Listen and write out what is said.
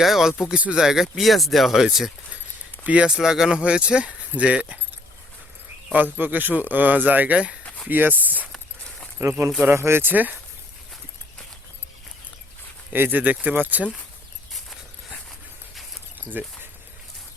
অল্প কিছু জায়গায় পেঁয়াজ দেওয়া হয়েছে, পেঁয়াজ লাগানো হয়েছে। যে অল্প কিছু জায়গায় পেঁয়াজ রোপণ করা হয়েছে। এই যে দেখতে পাচ্ছেন যে।